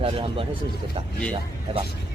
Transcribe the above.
인사를 한번 했으면 좋겠다. 예. 자, 해봐.